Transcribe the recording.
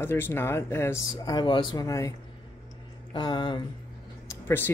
Others not, as I was when I proceeded.